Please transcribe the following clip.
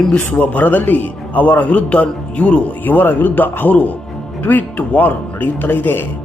ಬಿಂಬಿಸುವ ಭರದಲ್ಲಿ ಅವರ ವಿರುದ್ಧ ಇವರು, ಇವರ ವಿರುದ್ಧ ಅವರು ಟ್ವೀಟ್ ವಾರ್ ನಡೆಯುತ್ತಲೇ ಇದೆ.